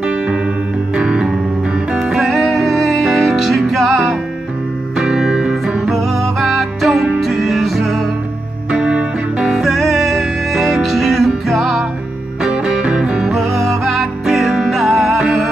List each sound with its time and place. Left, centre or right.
0.0 s music: centre
8.7 s music: centre
9.5 s music: centre
12.4 s music: centre